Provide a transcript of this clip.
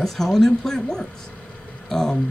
That's how an implant works.